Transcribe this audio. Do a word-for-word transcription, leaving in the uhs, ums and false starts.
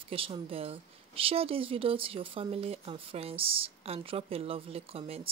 Notification bell. Share this video to your family and friends and drop a lovely comment.